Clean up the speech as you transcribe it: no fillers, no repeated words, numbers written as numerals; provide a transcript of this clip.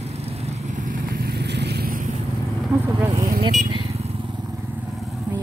Oh, sobrang init.